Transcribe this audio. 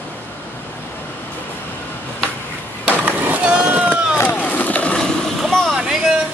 Come on, nigga.